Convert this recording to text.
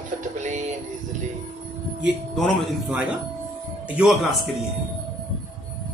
Comfortably and easily. ये दोनों में सुनाएगा, योगा क्लास के लिए है।